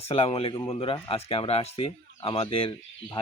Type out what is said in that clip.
আসসালামু আলাইকুম বন্ধুরা, আজকে আমরা আসছি আমাদের।